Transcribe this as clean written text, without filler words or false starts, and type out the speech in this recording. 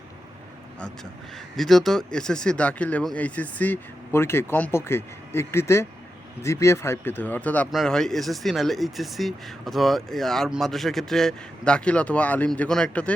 আচ্ছা, দ্বিতীয়ত এসএসসি দাখিল এবং এইচএসসি পরীক্ষায় কমপক্ষে একটিতে জিপিএ 5 পেতে হবে। অর্থাৎ আপনার হয় এসএসসি নাহলে এইচএসসি অথবা আর মাদ্রাসার ক্ষেত্রে দাখিল অথবা আলিম যে কোনো একটাতে।